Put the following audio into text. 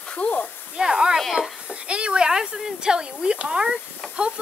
Cool. Yeah, all right. Well, anyway, I have something to tell you. We are hopefully.